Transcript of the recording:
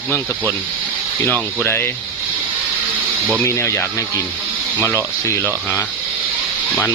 เมืองสกล พี่น้องผู้ใด บ่มีแนวอยากแนวกิน มาเลาะซื้อเลาะหา มัน